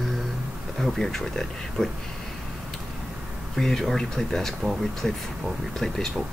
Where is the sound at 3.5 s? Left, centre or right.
Centre.